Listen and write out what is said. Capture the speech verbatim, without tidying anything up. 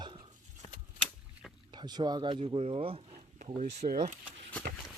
다시 와가지고요. 보고 있어요.